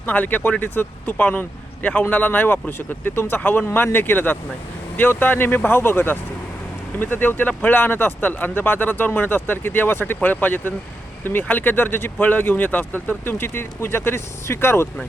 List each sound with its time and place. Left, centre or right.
0.0 s speech: left